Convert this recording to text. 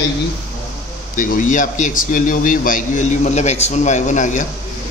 आएगी। देखो ये आपकी x की वैल्यू हो गई, y की वैल्यू मतलब x1 y1 आ गया।